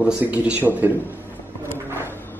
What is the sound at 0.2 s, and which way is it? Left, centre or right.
Speech, centre.